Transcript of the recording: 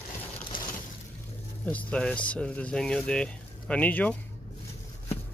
Este es el diseño de anillo.